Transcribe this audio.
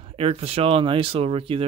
Eric Paschall, nice little rookie there.